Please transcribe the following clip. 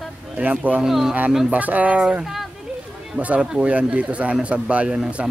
Ayan po ang aming bazaar. Bazaar po yan dito sa amin sa bayan ng San